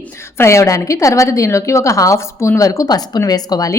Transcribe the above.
Fry అవడానికి. తర్వాత దీనిలోకి ఒక హాఫ్ స్పూన్ వరకు పసుపును వేసుకోవాలి.